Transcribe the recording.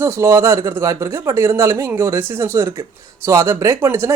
ஸ்லோவாக தான் இருக்கிறதுக்கு வாய்ப்பு இருக்குது. பட் இருந்தாலுமே இங்கே ஒரு ரெசிஸ்டன்ஸும் இருக்குது. ஸோ அதை பிரேக் பண்ணிச்சுன்னா.